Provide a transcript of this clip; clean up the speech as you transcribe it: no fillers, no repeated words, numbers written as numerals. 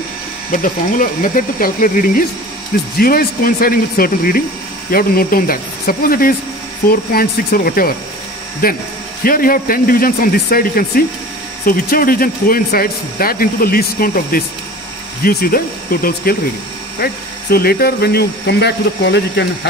But the formula method to calculate reading is, this 0 is coinciding with certain reading. You have to note down that. Suppose it is 4.6 or whatever. Then here you have 10 divisions on this side, you can see. So whichever division coincides, that into the least count of this gives you the total scale reading, right? So later when you come back to the college, you can have